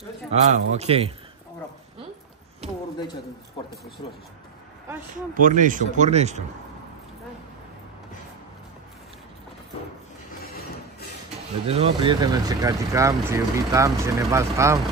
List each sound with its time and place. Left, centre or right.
0.3 s speech: right
5.1 s speech: right
11.6 s speech: centre